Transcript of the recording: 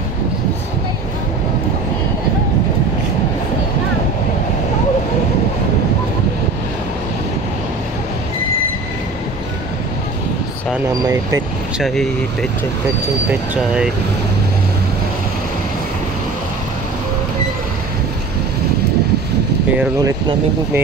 Sana may pechay, pechay, pechay, pechay. Meron ulit na.